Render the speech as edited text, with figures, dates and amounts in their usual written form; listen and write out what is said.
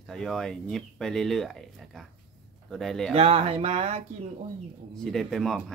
ທະຍອຍຫຍິບໄປເລື້ອຍໆ ແລ້ວກະໂຕໃດແລ້ວ ຢ່າໃຫ້ໝາກິນ ໂອ້ຍ ຊິໄດ້ໄປມອບໃ